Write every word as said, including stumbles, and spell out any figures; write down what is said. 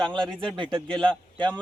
चांगला रिझल्ट भेटत गेला. त्यामुळे.